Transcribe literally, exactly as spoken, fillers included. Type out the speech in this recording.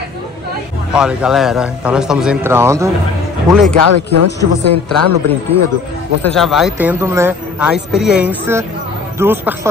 Olha, galera, então nós estamos entrando. O legal é que antes de você entrar no brinquedo, você já vai tendo, né, a experiência dos personagens.